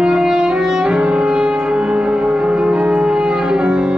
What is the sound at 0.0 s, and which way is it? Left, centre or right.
Music, centre.